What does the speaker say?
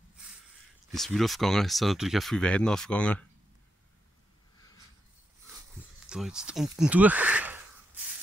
Das ist wieder aufgegangen, es sind natürlich auch viele Weiden aufgegangen. Da jetzt unten durch.